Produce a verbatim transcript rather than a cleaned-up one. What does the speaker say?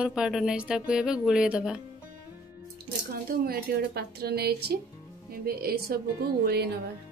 Powder ନେଇଛି, ତାକୁ ଏବେ ଗୋଳେଇ ଦେବା। ଦେଖନ୍ତୁ, ମୁଁ ଏଠି ଗୋଟେ ପାତ୍ର ନେଇଛି। ଏବେ ଏସବୁକୁ ଗୋଳେଇ ନେବା।